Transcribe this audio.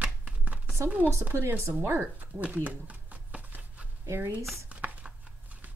Someone wants to put in some work with you, Aries.